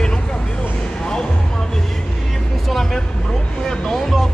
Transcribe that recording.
Quem nunca viu, alto, Maverick e funcionamento bruto, redondo,